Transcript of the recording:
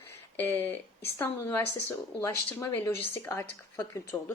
İstanbul Üniversitesi Ulaştırma ve Lojistik artık fakülte oldu.